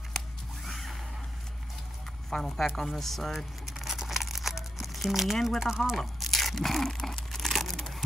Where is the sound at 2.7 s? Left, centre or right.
Centre.